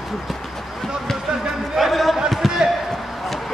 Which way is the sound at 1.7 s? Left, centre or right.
Centre.